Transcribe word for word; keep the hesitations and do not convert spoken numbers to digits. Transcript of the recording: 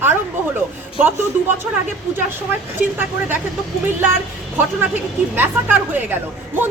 আরম্ভ হলো। গত দু বছর আগে পূজার সময় চিন্তা করে দেখেন তো, কুমিল্লার ঘটনা থেকে কি ম্যাসাকার হয়ে গেল।